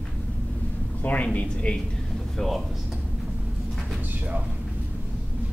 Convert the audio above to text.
Chlorine needs 8 to fill up this shell.